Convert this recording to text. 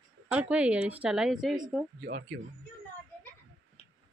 अर्कै hair style है यो चाहिँ उसको। यो अर्कै हो।